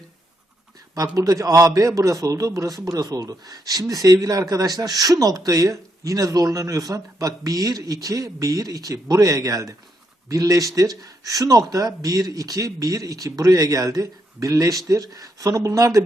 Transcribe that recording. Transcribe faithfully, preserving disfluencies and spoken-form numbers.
Bak buradaki A B burası oldu. Burası burası oldu. Şimdi sevgili arkadaşlar şu noktayı yine zorlanıyorsan bak bir, iki, bir, iki buraya geldi. Birleştir. Şu nokta bir, iki, bir, iki buraya geldi. Birleştir. Sonra bunlar da